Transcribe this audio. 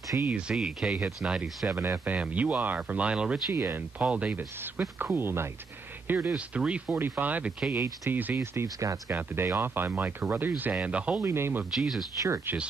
KHTZ, K-Hits 97 FM. You are from Lionel Richie and Paul Davis with Cool Night. Here it is, 3:45 at KHTZ. Steve Scott's got the day off. I'm Mike Carruthers, and the Holy Name of Jesus Church is